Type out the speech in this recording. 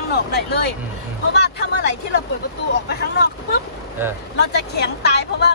นอกได้เลย เพราะว่าถ้าเมื่อไหร่ที่เราเปิดประตูออกไปข้างนอกปุ๊บ เออ เราจะแข็งตายเพราะว่า